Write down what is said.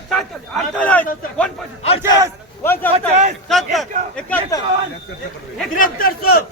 47, 48, 49, 50, 50, 70, 71, 7300.